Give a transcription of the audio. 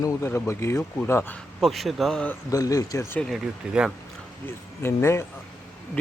ಎನ್ನುವುದರ ಬಗ್ಗೆಯೂ ಕೂಡ ಪಕ್ಷದಲ್ಲಿ ಚರ್ಚೆ ನಡೆಯುತ್ತಿದೆ. ನಿನ್ನೆ.